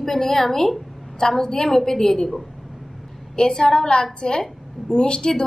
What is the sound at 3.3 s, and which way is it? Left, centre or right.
A woman's voice, left.